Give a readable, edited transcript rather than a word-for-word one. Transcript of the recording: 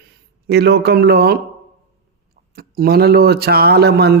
ఈ లోకంలో మనలో చాలామంది.